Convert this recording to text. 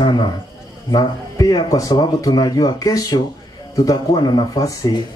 Sana, na pia kwa sababu tunajua kesho tutakuwa na nafasi.